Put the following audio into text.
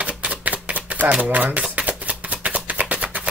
Five of Wands.